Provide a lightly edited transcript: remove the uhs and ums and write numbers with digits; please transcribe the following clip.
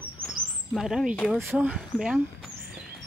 Maravilloso, vean.